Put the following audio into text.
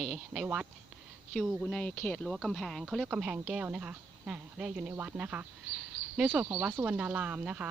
ในวัด อยู่ในเขตรั้วกำแพงเขาเรียกกำแพงแก้วนะคะเรียกอยู่ในวัดนะคะ ในส่วนของวัดสุวรรณารามนะคะ